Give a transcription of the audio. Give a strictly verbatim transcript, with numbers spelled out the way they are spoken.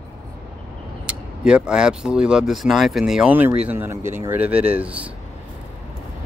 Yep, I absolutely love this knife, and the only reason that I'm getting rid of it is